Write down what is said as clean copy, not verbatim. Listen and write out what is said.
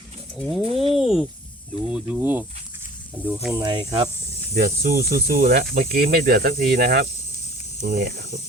โอ้ ดูดู ดูข้างในครับ เดือดสู้สู้สู้แล้ว เมื่อกี้ไม่เดือดสักทีนะครับ เนี่ย